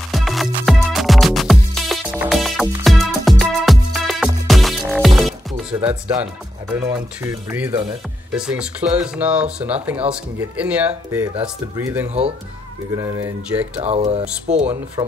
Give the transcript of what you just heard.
Cool, so that's done. I don't want to breathe on it. This thing's closed now, so nothing else can get in here. There, that's the breathing hole. We're gonna inject our spawn from